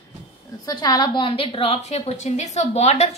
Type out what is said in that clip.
So చాలా బాగుంది, drop shape వచ్చింది. So border.